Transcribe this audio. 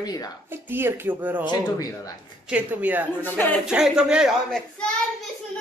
È tirchio però. 100.000 dai. 100.000, non abbiamo 100.000, vabbè. Salve, sono